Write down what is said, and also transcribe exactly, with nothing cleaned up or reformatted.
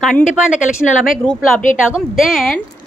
கண்டிப்பாக இந்த கலெக்ஷன் எல்லாமே குரூப்பில் அப்டேட் ஆகும். தென்.